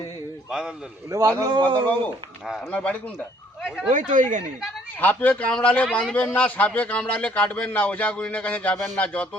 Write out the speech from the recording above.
বাদল বাবু, আপনার বাড়ি কোনটা? ওই তো এইখানে। সাপে কামড়ালে বাঁধবেন না, সাপে কামড়ালে কাটবেন না, ওঝা গুণিনের কাছে যাবেন না। যত।